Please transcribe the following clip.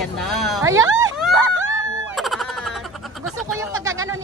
Na. Ayan! Oh, ayan. Gusto ko yung pagkagano.